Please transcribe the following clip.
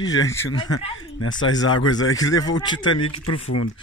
Gente nessas águas aí que levou o Titanic pro fundo.